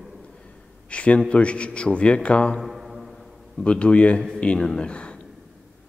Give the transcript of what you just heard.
Świętość człowieka buduje innych.